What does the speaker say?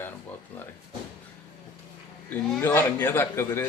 പോത്തെന്ന് പറയും. പിന്നെ ഉറങ്ങിയ തക്കത്തില്.